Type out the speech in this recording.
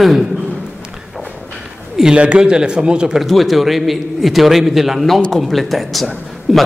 Il Gödel è famoso per due teoremi, i teoremi della non completezza.